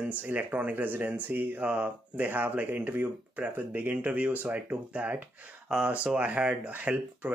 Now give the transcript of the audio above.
Electronic residency, they have like an interview prep with Big Interview, so I took that. So I had help.